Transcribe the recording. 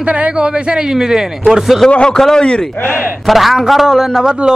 Ayagoo hubaysana yimideene. War Fiqi wuxuu kaloo yidhi Farxaan Qaroole nabad.